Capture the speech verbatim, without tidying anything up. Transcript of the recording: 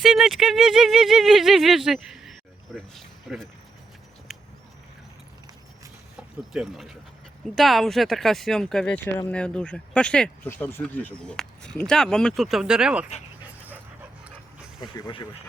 Синочка, біжи, біжи, біжи, біжи. Прыгай, прыгай. Тут темно вже. Да, вже така зйомка вечором не дуже. Пошли. То ж там світліше було. Да, бо ми тут в деревах. Пошли, пошли, пошли.